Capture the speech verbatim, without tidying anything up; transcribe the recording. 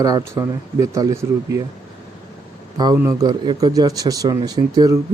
આઠસો ને બેતાલીસ રૂપિયા. ભાવનગર એક હજાર છસો ને સિત્તેર રૂપિયા.